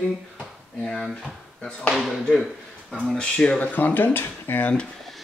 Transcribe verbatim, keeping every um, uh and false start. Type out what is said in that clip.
And that's all you gotta do. I'm gonna share the content and.